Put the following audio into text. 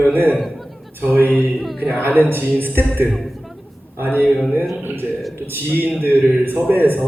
저희 그냥 아는 지인 스태프들 아니면은 이제 또 지인들을 섭외해서.